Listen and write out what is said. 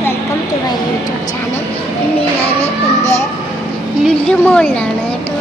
Welcome to my YouTube channel. ഇന്ന് ഞാൻ എന്റെ ലുലു മോളിലാണ് കേട്ടോ.